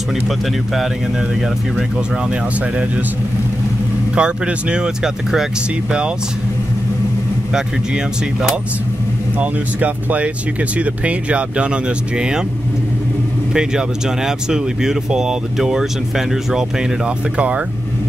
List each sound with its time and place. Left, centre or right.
4.1 s speech: centre
7.5 s speech: centre
9.4 s speech: right
13.5 s speech: centre